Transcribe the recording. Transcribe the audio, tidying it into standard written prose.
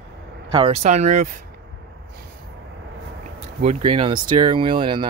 Power sunroof, wood grain on the steering wheel and in